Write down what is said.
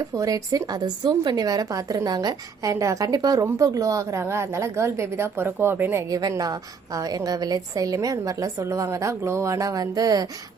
Forehead skin அதை zoom பண்ணி வேற பார்த்துருந்தாங்க. அண்ட் கண்டிப்பாக ரொம்ப க்ளோ ஆகுறாங்க, அதனால கேர்ள் பேபி தான் பிறக்கும் அப்படின்னு. ஈவன் நான் எங்கள் வில்லேஜ் சைட்லையுமே அந்த மாதிரிலாம் சொல்லுவாங்க தான், க்ளோ ஆனால் வந்து.